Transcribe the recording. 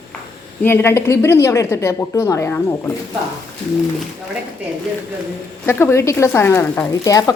ഇനി എന്റെ രണ്ട് ക്ലിപ്പിന് നീ അവിടെ എടുത്തിട്ട് പൊട്ടുമെന്ന് അറിയാനാണ് നോക്കണത്. ഇതൊക്കെ വീട്ടിലേക്കുള്ള സാധനങ്ങളാണ് കേട്ടോ. ഈ ടാപ്പൊക്കെ.